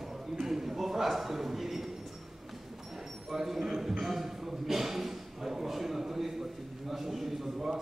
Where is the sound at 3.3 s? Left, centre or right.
Centre.